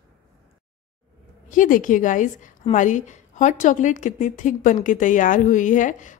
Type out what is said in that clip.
ये देखिए गाइस, हमारी हॉट चॉकलेट कितनी थिक बन के तैयार हुई है।